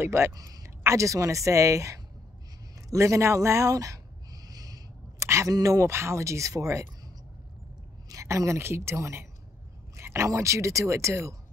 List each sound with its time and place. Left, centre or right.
0.0 s speech: right
0.3 s speech: right
2.9 s a sound: right
5.3 s speech: right
8.1 s a woman's voice: right